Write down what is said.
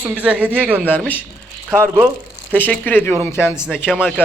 Bize hediye göndermiş. Kargo. Teşekkür ediyorum kendisine Kemal.